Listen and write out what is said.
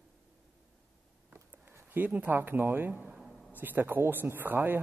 Jeden Tag neu sich der großen Freiheit.